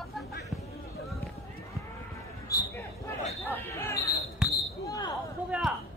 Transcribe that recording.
소비야.